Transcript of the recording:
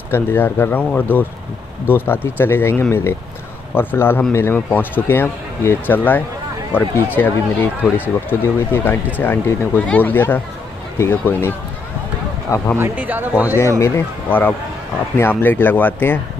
का इंतज़ार कर रहा हूँ और दोस्त आती चले जाएंगे मेले। और फ़िलहाल हम मेले में पहुँच चुके हैं, अब ये चल रहा है। और पीछे अभी मेरी थोड़ी सी बकचोदी हो गई थी एक आंटी से, आंटी ने कुछ बोल दिया था, ठीक है कोई नहीं। अब हम पहुँच गए हैं मेले और अब अपने आमलेट लगवाते हैं।